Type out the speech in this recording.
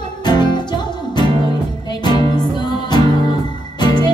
Trong đời đầy nắng gió.